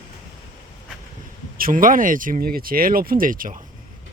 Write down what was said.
중간에 지금 여기 제일 높은 데 있죠.